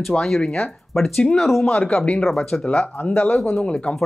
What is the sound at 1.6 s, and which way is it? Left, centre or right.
Speech, left.